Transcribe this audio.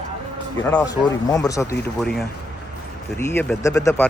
என்னடா சோறு இம்மா பெருசாக தூக்கிட்டு போகிறீங்க? பெரிய பெத்த பெத்த.